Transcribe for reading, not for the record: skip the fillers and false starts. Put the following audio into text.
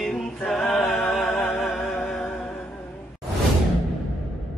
Cinta.